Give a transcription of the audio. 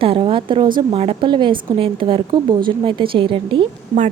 తర్వాత రోజు మడపలు వేసుకునేంత వరకు భోజనం అయితే చేయరండి.